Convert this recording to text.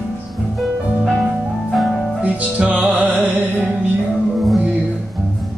Each time you hear.